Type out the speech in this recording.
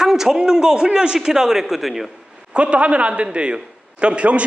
창 접는 거 훈련시키다 그랬거든요. 그것도 하면 안 된대요. 그럼 병신.